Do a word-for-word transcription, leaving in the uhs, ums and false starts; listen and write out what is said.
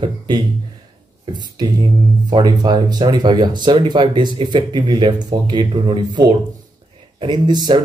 thirty, fifteen, forty-five, seventy-five, yeah, seventy-five days effectively left for GATE twenty twenty-four. And in this seventy-five